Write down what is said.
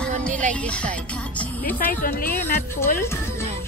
Only like this size. This size only, not full? No.